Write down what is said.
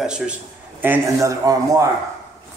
Dressers and another armoire.